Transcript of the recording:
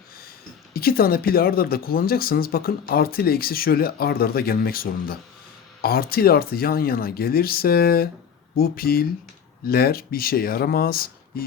İki tane pili ard arda kullanacaksınız. Bakın artı ile eksi şöyle ard arda gelmek zorunda. Artı ile artı yan yana gelirse bu piller bir işe yaramaz.